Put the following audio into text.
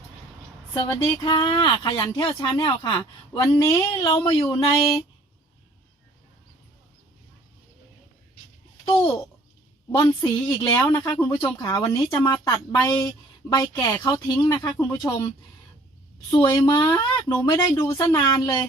สวัสดีค่ะ ขยันเที่ยว Channel ค่ะ วันนี้เรามาอยู่ใน ตู้ บอนสีอีกแล้วนะคะ คุณผู้ชมค่ะวันนี้จะมาตัด ใบแก่เขาทิ้งนะคะ คุณผู้ชม สวยมากหนูไม่ได้ดูซะนานเลย